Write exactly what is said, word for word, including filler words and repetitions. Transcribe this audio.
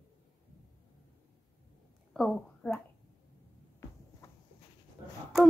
Oh, right.